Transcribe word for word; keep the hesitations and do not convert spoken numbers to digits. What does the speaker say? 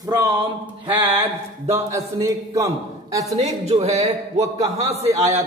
From had the snake come? Snake जो है वह कहां से आया?